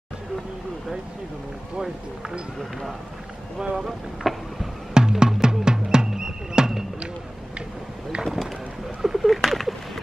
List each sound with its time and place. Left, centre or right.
1.8 s speech: centre
3.8 s vehicle: centre
4.9 s music: centre
8.2 s boat: centre
9.0 s a sound: centre